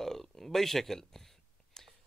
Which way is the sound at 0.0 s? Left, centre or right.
Centre.